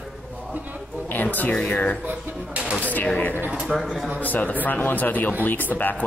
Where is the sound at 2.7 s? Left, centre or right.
Left.